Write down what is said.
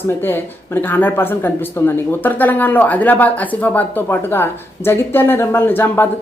అయితే మనకి 100% కనిపిస్తుందండి. ఉత్తర తెలంగాణలో ఆదిలాబాద్, ఆసిఫాబాద్తో పాటుగా జగిత్యాల, నిర్మల్, నిజామాబాద్,